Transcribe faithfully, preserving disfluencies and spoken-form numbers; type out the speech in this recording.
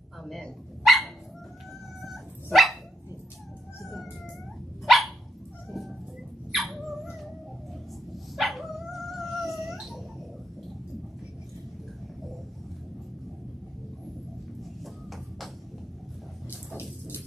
Amen.